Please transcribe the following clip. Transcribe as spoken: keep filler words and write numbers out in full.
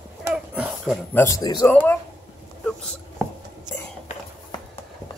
I'm going to mess these all up. Oops.